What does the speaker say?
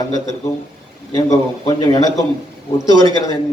சங்கத்திற்கும் கொஞ்சம் எனக்கும் ஒத்து வருகிறது.